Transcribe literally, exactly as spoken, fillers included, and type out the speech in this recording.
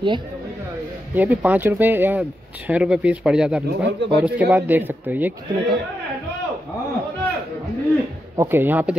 ये ये भी पाँच रुपये या छः रुपये पीस पड़ जाता है अपने पास। और उसके बाद देख सकते हो ये कितने का। ओके, यहाँ पे।